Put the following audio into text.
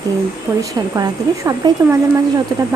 পরিষ্কার করা থেকে সবটাই তোমাদের মাঝে যতটা।